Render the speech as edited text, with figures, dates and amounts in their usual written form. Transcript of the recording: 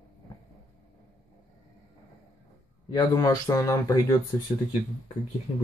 Я думаю, что нам придется все-таки каких-нибудь.